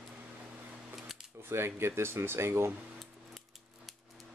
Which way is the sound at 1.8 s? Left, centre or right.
Right.